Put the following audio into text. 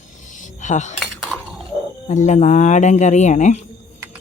ഹാ, നല്ല നാടൻ കറിയാണേ.